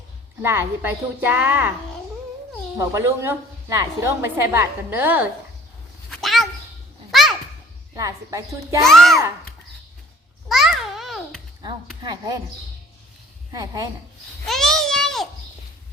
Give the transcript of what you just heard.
หล่าสิไปทูจ้า บอกป้าลุงเนาะหล่าสิลงไปใส่บาตรกันเด้อ หล่าสิไปทูจ้า เอ้าให้ไผน่ะ ให้ไผน่ะ